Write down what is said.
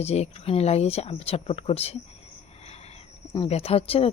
যে একটুখানি লাগিয়েছে, আবার ছটফট করছে, ব্যথা হচ্ছে তো।